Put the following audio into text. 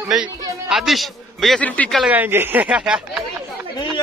नहीं आदिश भैया सिर्फ टीका लगाएंगे।